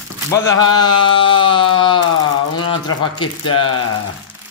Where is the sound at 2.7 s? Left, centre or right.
Left.